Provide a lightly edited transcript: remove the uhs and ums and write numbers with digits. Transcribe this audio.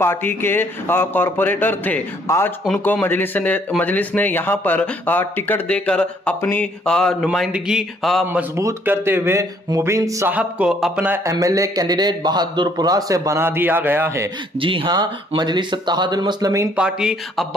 Party के corporator थे। आज उनको मजलिस ने यहाँ पर टिकट देकर अपनी नुमाइंदगी मजबूत करते हुए मुबीन साहब को अपना MLA candidate Bahadurpura से बना दिया गया है। जी हाँ, मजलिस इत्तेहादुल मुस्लिमीन पार्टी अब।